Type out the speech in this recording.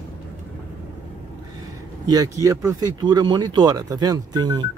E aqui a prefeitura monitora, tá vendo? Tem